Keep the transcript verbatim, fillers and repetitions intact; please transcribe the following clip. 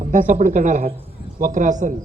अभ्यास आपण करणार आहात वक्रासन.